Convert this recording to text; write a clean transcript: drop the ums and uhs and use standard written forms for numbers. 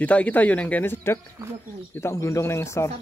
Kita yo ning kene cedhek. Iya kuwi. Kita glundung ning ngesor.